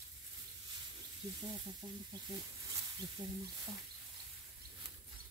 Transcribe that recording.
Bisa apa dipakai bikin apa?